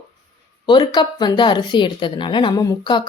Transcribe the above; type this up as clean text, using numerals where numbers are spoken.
ஒரு கப் வந்து அரிசி எடுத்ததுனால நம்ம 3/4.